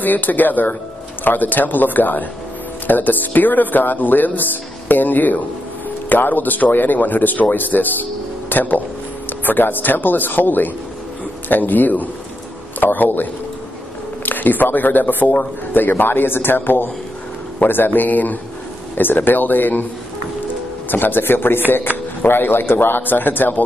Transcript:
You together are the temple of God, and that the Spirit of God lives in you. God will destroy anyone who destroys this temple. For God's temple is holy, and you are holy. You've probably heard that before, that your body is a temple. What does that mean? Is it a building? Sometimes they feel pretty thick, right? Like the rocks on a temple.